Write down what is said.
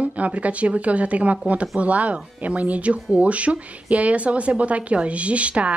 É um aplicativo que eu já tenho uma conta por lá, ó. É Mania de Roxo. E aí é só você botar aqui, ó, Gistar.